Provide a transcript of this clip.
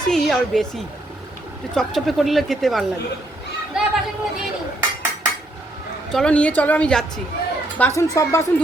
আর বেশি একটু চপচপে করলে খেতে ভালো লাগে। চলো নিয়ে চলো, আমি যাচ্ছি। বাসন সব বাসন।